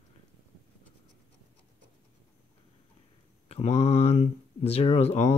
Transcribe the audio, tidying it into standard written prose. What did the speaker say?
Come on, zeros all